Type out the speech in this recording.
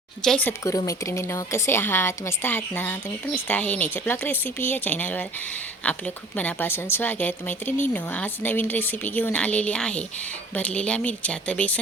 जय सद्गुरू मैत्रिणींनो, कसे आहात? मस्त आहात ना? तुम्ही पण मस्त आहे. Nature blog recipe या चॅनलवर आपलं खूप मनापासून स्वागत. मैत्रिणींनो, आज नवीन रेसिपी घेऊन आलेली आहे, भरलेल्या मिरच्या. तर बेसन.